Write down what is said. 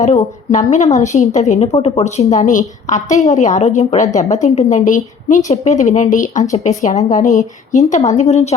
గారు నమ్మిన మనిషి ఇంత వెన్నుపోటు పొడిచిందని అత్తయ్య గారి ఆరోగ్యం కూడా దెబ్బతింటుందండి, నేను చెప్పేది వినండి అని చెప్పేసి అనగానే ఇంతమంది గురించి.